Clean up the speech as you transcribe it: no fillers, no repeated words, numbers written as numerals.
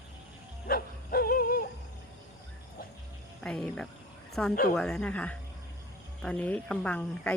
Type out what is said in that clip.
ไปแบบซ่อนตัวแล้วนะคะ ตอนนี้กำบังใกล้